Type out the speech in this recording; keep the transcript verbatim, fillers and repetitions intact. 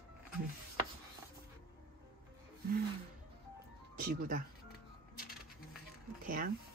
음. 지구다. 태양.